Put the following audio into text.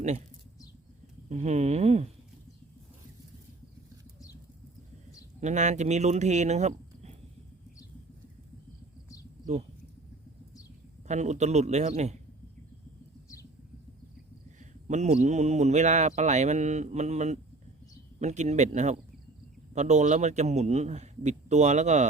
นี่ อื้อหือ นานๆจะมีลุ้นทีนึงครับ ดู พันอุตลุดเลยครับนี่ มันหมุนหมุนหมุนเวลาปลาไหล มันกินเบ็ดนะครับ พอโดนแล้วมันจะหมุนบิดตัวแล้วก็